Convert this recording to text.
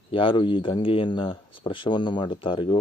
ಯಾರು ಈ ಗಂಗೆಯನ್ನು ಸ್ಪರ್ಶವನ್ನು ಮಾಡುತ್ತಾರೆಯೋ.